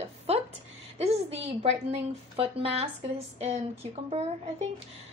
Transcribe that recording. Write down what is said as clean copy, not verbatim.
Foot. This is the brightening foot mask. This is in cucumber, I think.